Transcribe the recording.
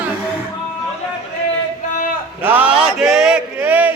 Radhe.